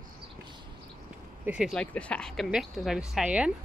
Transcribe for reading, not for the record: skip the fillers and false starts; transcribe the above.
This is like the second bit, as I was saying.